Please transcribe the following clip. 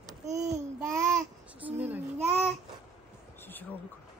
進めない。獅子がおるから。